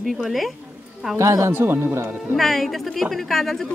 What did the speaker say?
बिकोले। कहाँ जान्छु भन्ने कुरा गरेको? नाइ, त्यस्तो केही पनि कहाँ जान्छु।